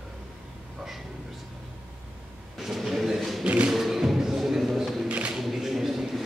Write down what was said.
Нашого університету. Екологічної стійкості.